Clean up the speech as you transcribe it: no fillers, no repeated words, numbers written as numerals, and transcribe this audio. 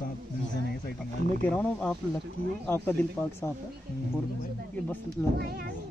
दिन से नहीं साइटिंग। मैं कह रहा हूँ ना, आप लकी हो, आपका दिल पाक साफ है और ये बस लक है।